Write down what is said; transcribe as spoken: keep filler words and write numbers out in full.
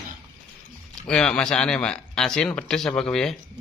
Wih, Mak, masakane, Mak. Asin, pedes apa kepiye?